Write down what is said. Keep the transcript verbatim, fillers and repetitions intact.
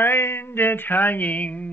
It hanging.